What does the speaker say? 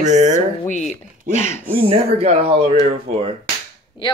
Rare. Sweet. We never got a holo rare before.